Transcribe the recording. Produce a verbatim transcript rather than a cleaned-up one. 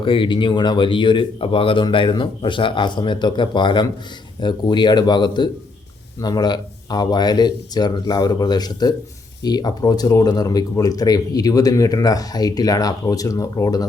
ഇടിഞ്ഞു വീണ വലിയൊരു അപാകത ഉണ്ടായിരുന്നു. പക്ഷേ ആ സമയത്തൊക്കെ പാലം കൂരിയാട് ഭാഗത്ത് നമ്മൾ ആ വയൽ ചേർന്നിട്ടുള്ള ആ ഒരു പ്രദേശത്ത് ഈ അപ്രോച്ച് റോഡ് നിർമ്മിക്കുമ്പോൾ ഇത്രയും ഇരുപത് മീറ്ററിന്റെ ഹൈറ്റിലാണ് അപ്രോച്ച് റോഡ്.